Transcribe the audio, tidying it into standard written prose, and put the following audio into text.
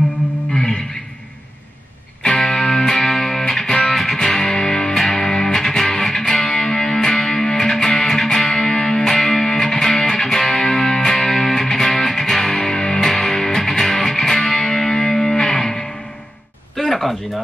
というふうな感じにな